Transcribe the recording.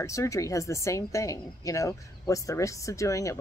Surgery has the same thing, you know, what's the risks of doing it?